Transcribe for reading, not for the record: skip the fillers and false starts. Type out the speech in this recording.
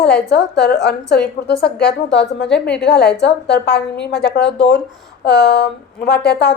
घालायचं. तर आणि चवीपुरतं सगळ्यात महत्त्वाचं म्हणजे मीठ घालायचं. तर पाणी मी माझ्याकडं 2 वाट्या.